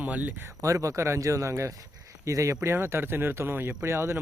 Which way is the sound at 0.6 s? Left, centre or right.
Right.